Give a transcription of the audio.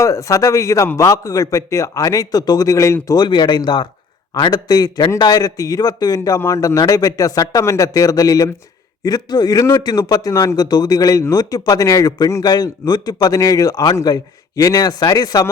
சதவிகிதம் வாக்குகள் பெற்று அனைத்து தொகுதிகளிலும் தோல்வியடைந்தார். அடுத்து 2021ஆம் ஆண்டு நடைபெற்ற சட்டமன்ற தேர்தலிலும் 234 தொகுதிகளில் 117 பெண்கள், 117 ஆண்கள் என சரிசம.